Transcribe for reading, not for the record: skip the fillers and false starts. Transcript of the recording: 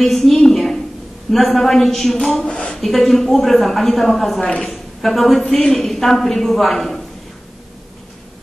Выяснение, на основании чего и каким образом они там оказались, каковы цели их там пребывания.